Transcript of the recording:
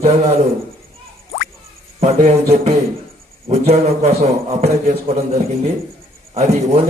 ఉద్యోగాలు పడ్డాయని చెప్పి ఉద్యోగం కోసం అప్లై చేసుకోవడం జరిగింది. అది ఓన్లీ.